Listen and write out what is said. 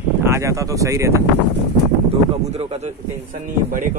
आ जाता तो सही रहता। दो कबूतरों का तो टेंशन नहीं है, बड़े।